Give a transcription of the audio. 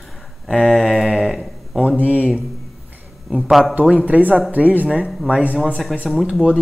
Onde empatou em 3-3, né? Mas em uma sequência muito boa de